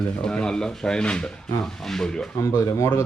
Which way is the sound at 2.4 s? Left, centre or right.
Left.